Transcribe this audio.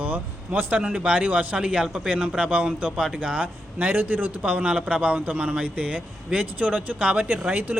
మోస్తరు నుండి భారీ వర్షాలు ఈ అల్పపీడనం ప్రభావంతో పాటుగా నైరుతి ఋతుపవనాల ప్రభావంతో మనమైతే వేచి చూడొచ్చు. కాబట్టి రైతులు.